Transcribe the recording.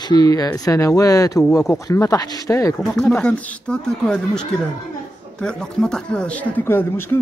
شي سنوات وهو وقت ما طاحت الشتاء، وقت ما كانت الشتاء تيكون هذا المشكل هذا، وقت ما طاحت الشتاء تيكون هذا المشكل.